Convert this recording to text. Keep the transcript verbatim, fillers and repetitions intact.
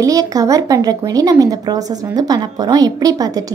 வெளியே கவர் பண்ணுறதுக்கு வேண்டி நம்ம இந்த ப்ராசஸ் வந்து பண்ண போகிறோம். எப்படி பார்த்துட்டு.